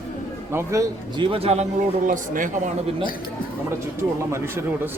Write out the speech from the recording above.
നമുക്ക് ജീവജാലങ്ങളോടുള്ള സ്നേഹമാണ് പിന്നെ നമ്മുടെ ചുറ്റുമുള്ള മനുഷ്യരോട്.